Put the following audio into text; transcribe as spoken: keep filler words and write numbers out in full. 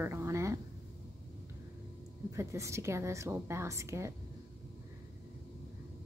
On it and put this together, this little basket.